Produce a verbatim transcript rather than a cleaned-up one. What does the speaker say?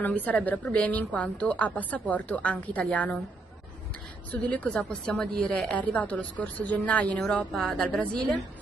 Non vi sarebbero problemi in quanto ha passaporto anche italiano. Su di lui cosa possiamo dire? È arrivato lo scorso gennaio in Europa dal Brasile.